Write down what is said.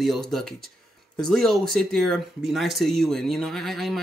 Leo's duckage. Because Leo will sit there, be nice to you, and, you know, I